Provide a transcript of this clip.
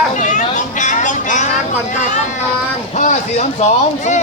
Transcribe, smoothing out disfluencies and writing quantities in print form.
มองกลางมองกลางก่อนกลางกลาง 5 4 3 2